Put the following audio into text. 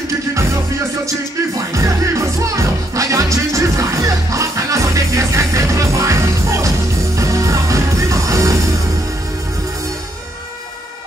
Kicking on your face, your chin divine. People swallow, Brian Ginger fly. Half dollars on the face can simplify.